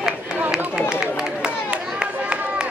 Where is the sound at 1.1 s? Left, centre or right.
Centre.